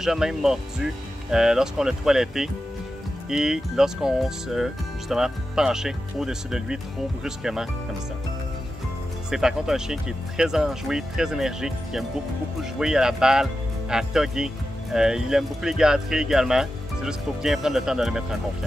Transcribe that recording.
Déjà même mordu lorsqu'on l'a toiletté et lorsqu'on se justement penchait au-dessus de lui trop brusquement comme ça. C'est par contre un chien qui est très enjoué, très énergique, qui aime beaucoup, beaucoup jouer à la balle, à toguer. Il aime beaucoup les gâteries également. C'est juste qu'il faut bien prendre le temps de le mettre en confiance.